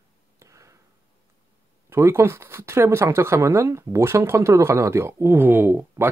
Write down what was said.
조이콘 스트랩을 장착하면은 모션 컨트롤도 가능하대요. 오,